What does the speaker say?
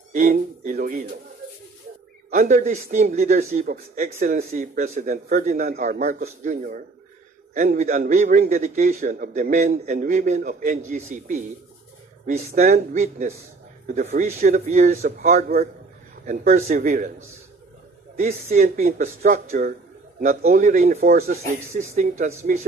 In Iloilo. Under the esteemed leadership of His Excellency President Ferdinand R. Marcos Jr., and with unwavering dedication of the men and women of NGCP, we stand witness to the fruition of years of hard work and perseverance. This CNP infrastructure not only reinforces the existing transmission